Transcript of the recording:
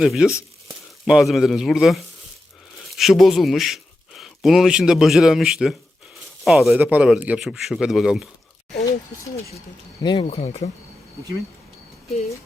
Yapacağız. Malzemelerimiz burada. Şu bozulmuş. Bunun içinde böcelenmişti. Ağdaya da para verdik. Yapacak bir şey yok. Hadi bakalım. Oraya otursana şurada. Ne bu kanka? Bu kimin? Değil.